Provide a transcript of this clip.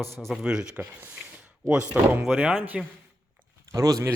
Задвижечка. Ось в такому варіанті. Розмір.